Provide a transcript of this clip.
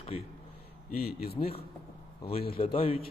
І із них виглядають.